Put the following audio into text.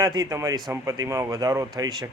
એનાથી તમારી સંપત્તિમાં વધારો થઈ શકે.